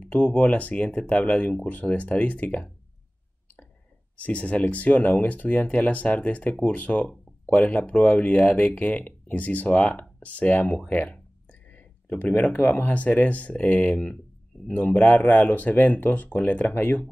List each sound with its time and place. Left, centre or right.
0.0 s speech: centre
4.2 s speech: centre